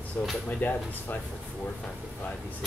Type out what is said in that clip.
So, but my dad, he's 5'4", 5'5". He's